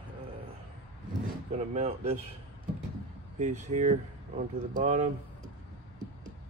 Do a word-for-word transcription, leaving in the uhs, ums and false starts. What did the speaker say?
Uh, gonna mount this piece here onto the bottom.